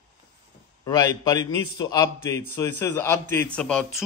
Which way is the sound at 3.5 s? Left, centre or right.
Centre.